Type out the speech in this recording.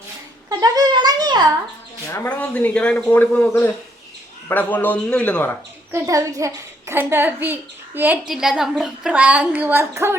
കണ്ടാപ്പി ഇണങ്ങിയോ? ഞാൻ പറഞ്ഞ നിൽക്കണ ഫോണിൽ പോയി നോക്കള്. ഇവിടെ ഫോണിൽ ഒന്നുമില്ലെന്ന് പറ. കണ്ടാപ്പി, കണ്ടാപ്പി ഏറ്റില്ല നമ്മുടെ പ്രാങ്ക് വർക്കൗട്ട്.